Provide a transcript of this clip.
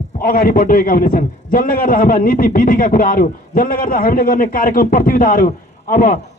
अगाडि बढिरहेका हुनेछन्, जसले गर्दा हाम्रा नीति विधिका कुराहरू, जसले गर्दा हामीले गर्ने कार्यक्रम प्रतिविधाहरू अब।